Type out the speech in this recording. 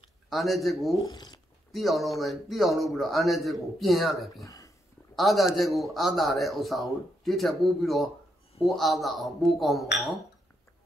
အားနည်းချက်ကိုသိအောင်လုပ်မယ်သိအောင်လုပ်ပြီးတော့အားနည်းချက်ကိုပြင်ရမယ်ပြန်အားသာချက်ကိုအားသာတဲ့ဥစ္စာကိုဒီထက်ပိုပြီးတော့ပိုအားသာအောင်ပိုကောင်းအောင်။